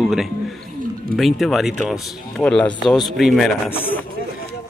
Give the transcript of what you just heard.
20 varitos por las dos primeras.